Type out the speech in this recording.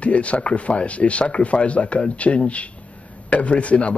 A sacrifice that can change everything about.